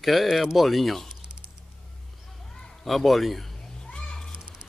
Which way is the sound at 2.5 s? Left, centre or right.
Centre.